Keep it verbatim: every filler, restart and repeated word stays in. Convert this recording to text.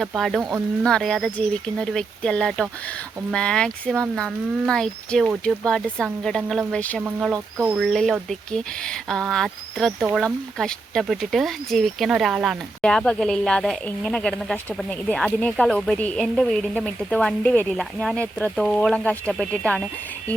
പാടും ഒന്നും അറിയാതെ ജീവിക്കുന്ന ഒരു വ്യക്തിയല്ല കേട്ടോ. മാക്സിമം നന്നായിട്ട് ഒരുപാട് സങ്കടങ്ങളും വിഷമങ്ങളും ഒക്കെ ഉള്ളിൽ ഒതുക്കി അത്രത്തോളം കഷ്ടപ്പെട്ടിട്ട് ജീവിക്കുന്ന ഒരാളാണ്. രാപകലില്ലാതെ ഇങ്ങനെ കിടന്ന് കഷ്ടപ്പെടുന്നത് ഇത് അതിനേക്കാൾ ഉപരി എന്റെ വീടിന്റെ മുറ്റത്ത് വണ്ടി വരില്ല. ഞാൻ എത്രത്തോളം കഷ്ടപ്പെട്ടിട്ടാണ് ഈ.